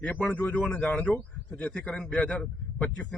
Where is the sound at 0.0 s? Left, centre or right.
Left.